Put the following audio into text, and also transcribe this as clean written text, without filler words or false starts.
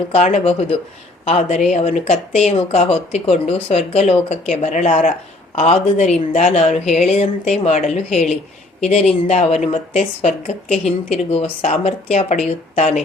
ಕಾಣಬಹುದು. ಆದರೆ ಅವನು ಕತ್ತೆಯ ಮುಖ ಹೊತ್ತುಕೊಂಡು ಸ್ವರ್ಗಲೋಕಕ್ಕೆ ಬರಲಾರ. ಆದುದರಿಂದ ನಾನು ಹೇಳಿದಂತೆ ಮಾಡಲು ಹೇಳಿ. ಇದರಿಂದ ಅವನು ಮತ್ತೆ ಸ್ವರ್ಗಕ್ಕೆ ಹಿಂತಿರುಗುವ ಸಾಮರ್ಥ್ಯ ಪಡೆಯುತ್ತಾನೆ.